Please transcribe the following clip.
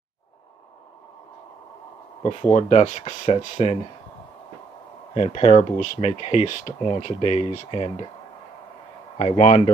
Before dusk sets in and parables make haste on today's end, I wander.